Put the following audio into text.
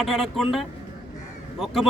అడగకుండా ఒక్క.